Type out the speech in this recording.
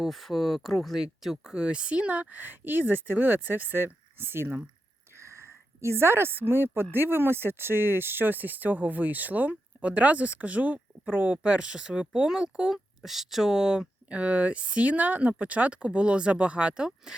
Був круглий тюк сіна і застелила це все сіном. І зараз ми подивимося, чи щось із цього вийшло. Одразу скажу про першу свою помилку, що сіна на початку було забагато.